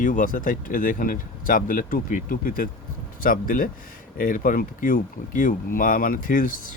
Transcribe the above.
Cube আছে, তাই এই যে এখানে চাপ দিলে টুপিতে চাপ দিলে এরপর কিউব মানে থ্রি।